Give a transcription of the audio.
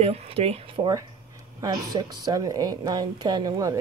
2, 3, 4, 5, 6, 7, 8, 9, 10, 11.